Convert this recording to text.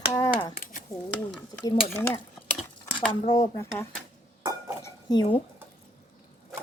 ค่ะโอ้โหจะกินหมดไหมเนี่ย ความโลภนะคะ หิว